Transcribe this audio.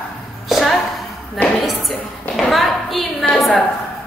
Шаг на месте, два и назад.